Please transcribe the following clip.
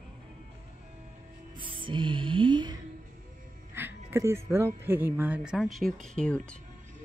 Let's see. Look at these little piggy mugs. Aren't you cute?